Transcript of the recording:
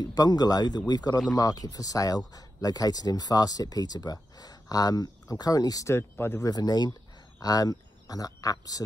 Bungalow that we've got on the market for sale, located in Farcet, Peterborough. I'm currently stood by the River Nene, and I absolutely